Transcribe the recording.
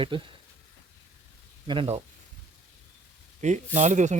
ആയിട്ട് ഇങ്ങനെ ഉണ്ടാവും. ഈ 4 ദിവസം.